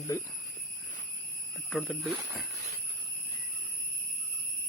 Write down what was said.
ഇട്ട് കൊടുത്തിട്ടുണ്ട്.